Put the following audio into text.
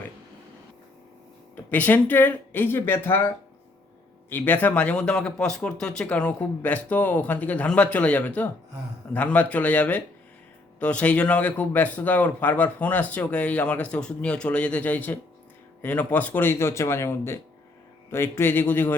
তো পেশেন্টের এই যে ব্যথা, এই ব্যথা মাঝে মধ্যে আমাকে পজ করতে হচ্ছে, কারণ ও খুব ব্যস্ত, ওখান থেকে ধানবাদ চলে যাবে তো। হ্যাঁ। ধানবাদ চলে যাবে, তো সেই জন্য আমাকে খুব ব্যস্ততা। ওর বারবার ফোন আসছে, ওকে এই আমার কাছ থেকে ওষুধ নিয়েও চলে যেতে চাইছে, সেই জন্য পজ করে দিতে হচ্ছে মাঝে মধ্যে। তো একটু এদিক ওদিক।